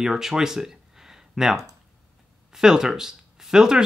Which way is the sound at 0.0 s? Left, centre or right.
Centre.